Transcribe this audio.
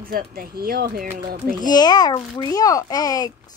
Up the hill here a little bit. Yeah, real eggs.